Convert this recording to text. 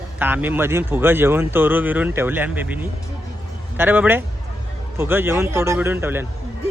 तर आम्ही मधीन फुगं जेवण तोरू बिरून ठेवले आणि बेबीनी. का रे बाबडे, फुगं जेवण तोडू बिडून ठेवले.